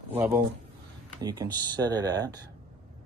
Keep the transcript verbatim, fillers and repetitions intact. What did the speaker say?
Level you can set it at.